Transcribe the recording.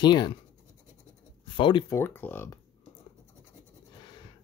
10. 44 Club.